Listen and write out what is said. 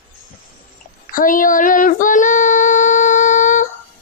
Hayya 'alal falah.